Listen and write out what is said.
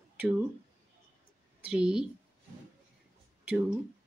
2 3 2.